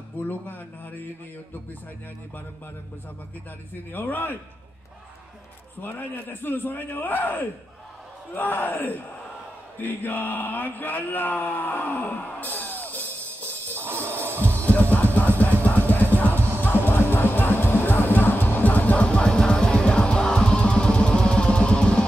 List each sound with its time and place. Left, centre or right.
0.3 s a man's voice: left
3.9 s a man's voice: left
5.8 s a man's voice: left
13.7 s music: right
14.7 s music: left
15.1 s a sound: left
15.6 s music: left
16.3 s music: right
16.6 s music: left; by 22.0 s centre